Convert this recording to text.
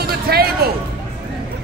The table.